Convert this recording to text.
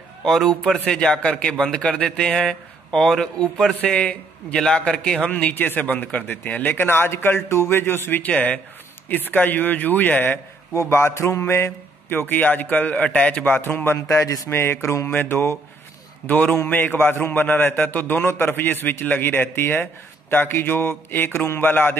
और ऊपर से जा कर के बंद कर देते हैं और ऊपर से जला करके हम नीचे से बंद कर देते हैं। लेकिन आजकल टू वे जो स्विच है इसका जो यूज है वो बाथरूम में, क्योंकि आजकल अटैच बाथरूम बनता है जिसमें एक रूम में दो रूम में एक बाथरूम बना रहता है, तो दोनों तरफ ये स्विच लगी रहती है ताकि जो एक रूम वाला आदमी।